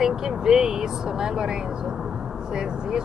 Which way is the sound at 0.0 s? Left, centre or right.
Centre.